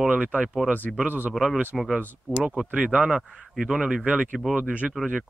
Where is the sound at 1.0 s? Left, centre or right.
Right.